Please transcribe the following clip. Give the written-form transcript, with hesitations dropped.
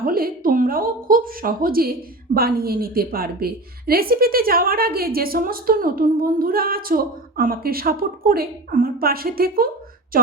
তাহলে তোমরাও খুব সহজে বানিয়ে নিতে পারবে। রেসিপিতে যাওয়ার আগে যে সমস্ত নতুন বন্ধুরা আছো, আমাকে সাপোর্ট করে আমার পাশে থেকো।